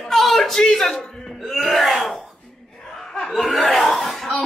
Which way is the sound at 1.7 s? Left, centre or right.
Centre.